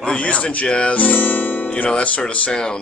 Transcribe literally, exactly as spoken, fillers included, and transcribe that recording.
They're used in jazz, you know, that sort of sound.